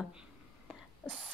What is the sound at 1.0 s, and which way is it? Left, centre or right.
Speech, centre.